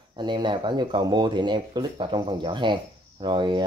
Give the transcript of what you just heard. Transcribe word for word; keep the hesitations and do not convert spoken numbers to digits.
Anh em nào có nhu cầu mua thì anh em cứ click vào trong phần giỏ hàng rồi.